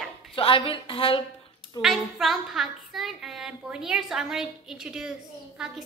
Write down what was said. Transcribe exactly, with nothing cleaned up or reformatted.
So I will help to. I'm from Pakistan and I'm born here, so I'm going to introduce Pakistan.